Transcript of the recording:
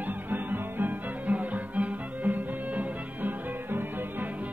(no speech)